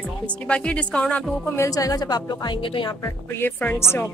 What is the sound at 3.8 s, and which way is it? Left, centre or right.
Speech, left.